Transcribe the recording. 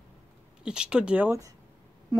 И что делать?